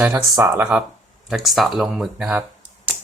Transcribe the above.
ช้ทักษะแล้วครับ ทักษะลงหมึกนะครับ